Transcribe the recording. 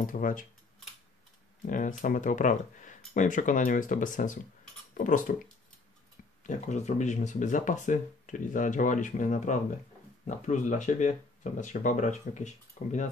Montować same te oprawy. W moim przekonaniu jest to bez sensu. Po prostu, jako że zrobiliśmy sobie zapasy, czyli zadziałaliśmy naprawdę na plus dla siebie, zamiast się babrać w jakieś kombinacje.